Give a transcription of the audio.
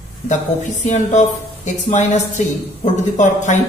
The coefficient of x minus 3 whole to the power 5.